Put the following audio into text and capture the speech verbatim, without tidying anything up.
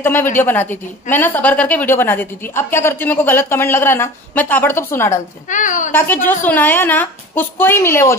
तो मैं वीडियो बनाती थी, मैं ना सबर करके वीडियो बना देती थी। अब क्या करती हूँ, मेरे को गलत कमेंट लग रहा है ना, मैं ताबड़तोड़ सुना डालती हूँ, हाँ, ताकि जो सुनाया ना उसको ही मिले वो।